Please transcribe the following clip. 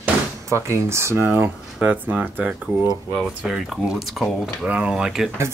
Fucking snow. That's not that cool. Well, it's very cool. It's cold, but I don't like it.